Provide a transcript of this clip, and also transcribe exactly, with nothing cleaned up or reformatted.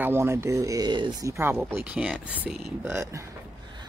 I wanna do is, you probably can't see, but